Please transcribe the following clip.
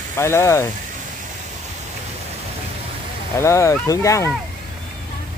ไปเลย ไปเลยถึงยัง